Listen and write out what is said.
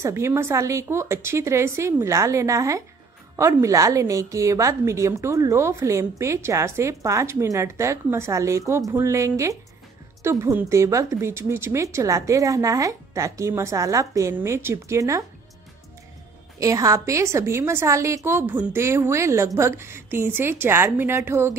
सभी मसाले को अच्छी तरह से मिला लेना है और मिला लेने के बाद medium to low flame पे 4 से 5 मिनट तक मसाले को भून लेंगे। तो भूनते वक्त बीच बीच में चलाते रहना है ताकि मसाला पैन में चिपके ना। यहाँ पे सभी मसाले को भूनते हुए लगभग 3 से 4 मिनट हो गए।